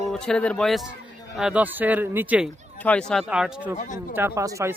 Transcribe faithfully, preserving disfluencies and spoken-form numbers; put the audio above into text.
ছেলেদের বয়স আহ, দশের নিচেই, ছয় সাত আট চার পাঁচ ছয়।